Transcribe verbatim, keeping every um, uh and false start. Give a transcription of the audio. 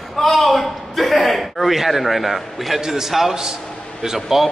Oh, dang! Where are we heading right now? We head to this house. There's a ball.